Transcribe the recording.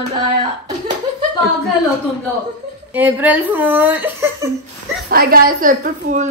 मजा आया। पागल हो तुम लोग। April fool. Hi guys, April fool.